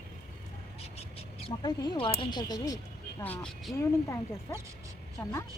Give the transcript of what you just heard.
మొక్కలకి వాటరింగ్ చేసేది evening time చేస్తే కన్నా.